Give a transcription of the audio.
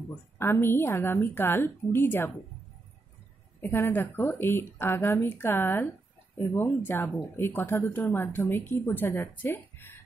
আমি আগামীকাল পুরী যাব। এখানে দেখো, এই আগামীকাল এবং যাব এই কথা দুটোর মাধ্যমে কি বোঝা যাচ্ছে?